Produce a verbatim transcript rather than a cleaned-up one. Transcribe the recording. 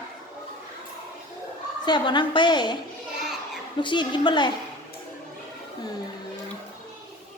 แซ่บบ่นางเป้ ลูกชิ้นกินบ่เลย อืม